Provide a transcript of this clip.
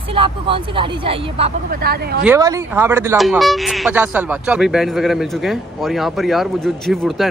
आपको कौन सी गाड़ी चाहिए पापा को बता दें। ये वाली? हाँ बेटा दिलाऊंगा 50 साल बाद। चल भाई बैंड वगैरह मिल चुके हैं। और यहाँ पर यार वो जो झिप उड़ता है।